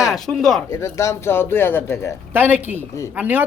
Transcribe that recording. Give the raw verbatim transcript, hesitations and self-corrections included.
হ্যাঁ, সুন্দর। এটার দাম চাও দুই হাজার টাকা। তাই নাকি? জি। আর নেওয়া।